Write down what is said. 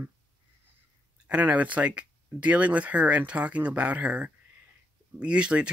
I don't know, it's like dealing with her and talking about her usually.